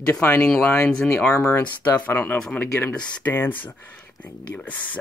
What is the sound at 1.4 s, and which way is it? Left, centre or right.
Speech, left.